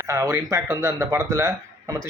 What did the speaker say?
ஒரு இம்பேக்ட் வந்து அந்த படத்தில் நம்ம.